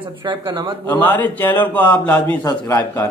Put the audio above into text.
Subscribe करना मत भूलना। हमारे चैनल को आप लाजमी सब्सक्राइब कर।